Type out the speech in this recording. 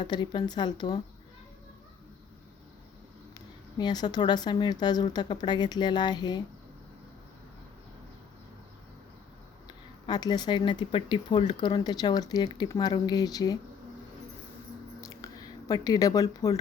तरी पण चालतो. मी असा थोडासा मिळता जुळता कपडा घेतलेला आहे. आतल्या साईडनं ती पट्टी फोल्ड करून त्याच्यावरती एक टिप मारून घ्यायची. पट्टी डबल फोल्ड.